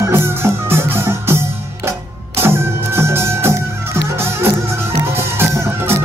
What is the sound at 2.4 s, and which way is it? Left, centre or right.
Music, right.